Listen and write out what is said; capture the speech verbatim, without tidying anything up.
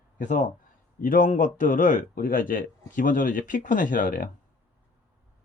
그래서 이런 것들을 우리가 이제 기본적으로 이제 piconet이라 그래요.